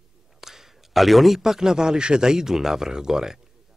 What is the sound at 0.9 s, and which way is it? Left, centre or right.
Speech, centre.